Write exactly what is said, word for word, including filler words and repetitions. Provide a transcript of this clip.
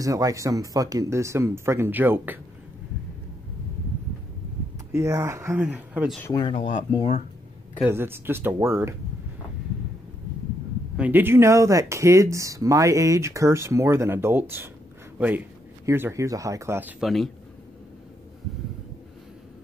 Isn't like some fucking, this some freaking joke. Yeah, I've been, I've been swearing a lot more, because it's just a word. I mean, did you know that kids my age curse more than adults? Wait, here's a, here's a high-class funny.